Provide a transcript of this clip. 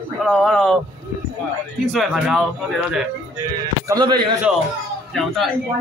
Hello，Hello，天水圍朋友，多謝多謝。咁都俾你影得出我。又得。